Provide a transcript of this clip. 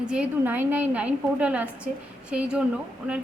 যেহেতু 999 পোর্টাল আসছে, সেই জন্য ওনার।